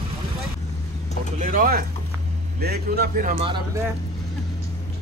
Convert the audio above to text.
Photo ले रहा है, ले क्यों ना फिर हमारा भी ले।